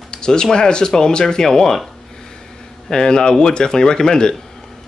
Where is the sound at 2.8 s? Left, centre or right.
Centre.